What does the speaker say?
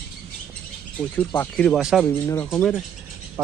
প্রচুর পাখির বাসা, বিভিন্ন রকমের।